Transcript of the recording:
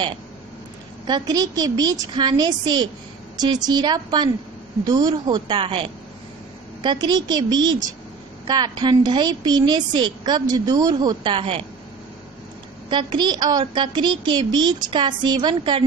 ककड़ी के बीज खाने से चिड़चिड़ापन दूर होता है। ककड़ी के बीज का ठंडाई पीने से कब्ज दूर होता है। ककड़ी और ककड़ी के बीज का सेवन करने।